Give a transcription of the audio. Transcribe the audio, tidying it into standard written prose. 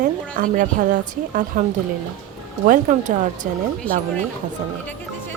আমরা ভালো আছি আলহামদুলিল্লাহ। Welcome to our channel Laboni Hasani.